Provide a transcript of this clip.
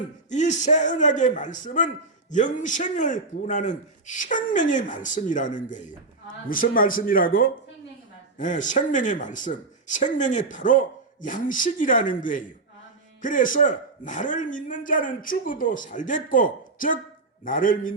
이 새 언약의 말씀은 영생을 구원하는 생명의 말씀이라는 거예요. 무슨 말씀이라고? 생명의 말씀. 네, 생명의 말씀. 생명의 바로 양식이라는 거예요. 아멘. 그래서 나를 믿는 자는 죽어도 살겠고, 즉 나를 믿는